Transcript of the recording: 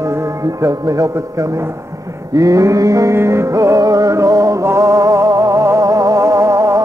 He tells me help is coming. Eternal life.